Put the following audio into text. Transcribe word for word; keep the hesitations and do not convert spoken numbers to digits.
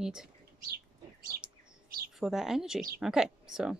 Need for their energy. Okay, so.